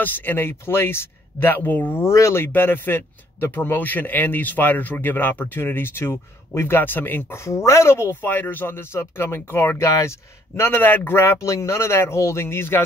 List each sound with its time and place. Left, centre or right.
0.0 s speech: left
2.0 s speech: left
7.4 s speech: left